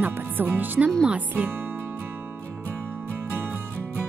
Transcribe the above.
На подсолнечном масле.